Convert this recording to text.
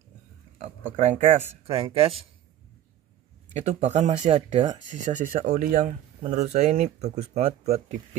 Apa crankcase? Crankcase. Itu bahkan masih ada sisa-sisa oli yang menurut saya ini bagus banget buat di.